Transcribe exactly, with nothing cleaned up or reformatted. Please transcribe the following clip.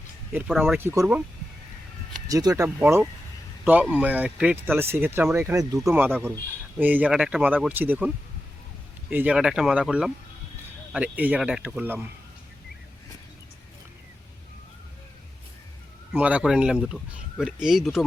এরপর আমরা কি করব, যেহেতু একটা বড় টপ ক্রেট, তাহলে সেক্ষেত্রে আমরা এখানে দুটো মাদা করব। আমি এই জায়গাটা একটা মাদা করছি, দেখুন এই জায়গাটা একটা মাদা করলাম, আর এই জায়গাটা একটা করলাম, মাদা করে নিলাম দুটো। এবার এই দুটো।